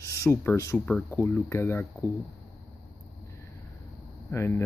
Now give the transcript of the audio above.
Super, super cool. Look at that cool. And